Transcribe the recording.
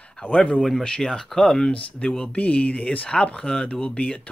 However, when Mashiach comes, there will be the Ishapcha, there will be a